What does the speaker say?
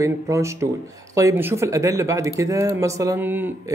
Paintbrush tool. طيب نشوف الأداة اللي بعد كده مثلا.